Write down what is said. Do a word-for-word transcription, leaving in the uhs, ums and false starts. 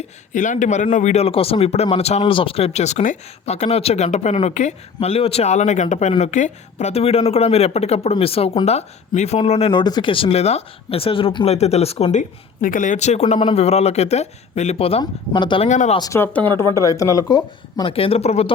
ఇలాంటి మరెన్నో వీడియోల కోసం ఇప్పుడే మన ఛానల్ సబ్స్క్రైబ్ చేసుకుని పక్కనే వచ్చే గంట పైన నొక్కి, మళ్ళీ వచ్చే ఆలనే గంట పైన నొక్కి ప్రతి వీడియోను కూడా మీరు ఎప్పటికప్పుడు మిస్ అవ్వకుండా మీ ఫోన్లోనే నోటిఫికేషన్ లేదా మెసేజ్ రూపంలో అయితే తెలుసుకోండి. ఇక లేట్ చేయకుండా మనం వివరాల్లోకి అయితే వెళ్ళిపోదాం. మన తెలంగాణ రాష్ట్ర వ్యాప్తంగా ఉన్నటువంటి రైతన్నలకు మన కేంద్ర ప్రభుత్వం.